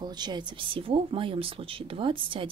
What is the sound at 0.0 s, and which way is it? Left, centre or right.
Speech, centre.